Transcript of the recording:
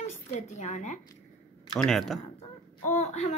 İstedi yani. O nerede? O hemen.